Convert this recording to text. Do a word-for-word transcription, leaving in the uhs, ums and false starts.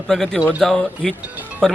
प्रगती होत जावं ही.